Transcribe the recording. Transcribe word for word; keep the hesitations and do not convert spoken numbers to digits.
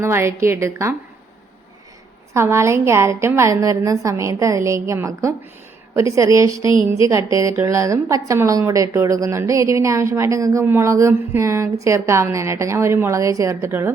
വഴറ്റിയെടുക്കാം. സവാളയും ക്യാരറ്റും വഴന്നു വരുന്ന സമയത്ത് അതിലേക്ക് നമുക്ക് ഒരു ചെറിയ കഷ്ണം ഇഞ്ചി കട്ട് ചെയ്തിട്ടുള്ളതും പച്ചമുളകും കൂടെ ഇട്ട് കൊടുക്കുന്നുണ്ട്. എരിവിന് ആവശ്യമായിട്ട് നിങ്ങൾക്ക് മുളക് ചേർക്കാവുന്നതാണ് കേട്ടോ. ഞാൻ ഒരു മുളകേ ചേർത്തിട്ടുള്ളൂ.